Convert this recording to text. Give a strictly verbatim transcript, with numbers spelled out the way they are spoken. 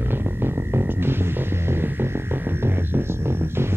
Two point five deposits of this.